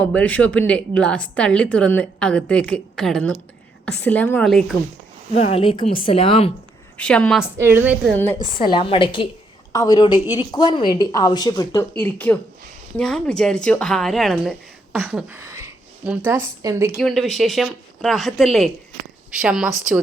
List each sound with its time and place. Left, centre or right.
0.0 s a woman's voice: centre
5.3 s a woman's voice: left
6.9 s a woman's voice: centre
7.6 s a woman's voice: centre
8.1 s speech: centre
8.5 s a woman's voice: left; by 19.7 s centre